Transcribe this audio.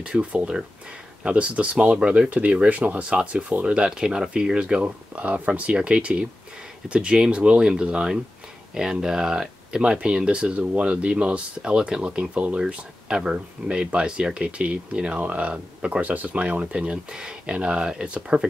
2 folder. Now this is the smaller brother to the original Hissatsu folder that came out a few years ago from CRKT. It's a James William design, and in my opinion, this is one of the most elegant looking folders ever made by CRKT. You know, of course, that's just my own opinion, and it's a perfect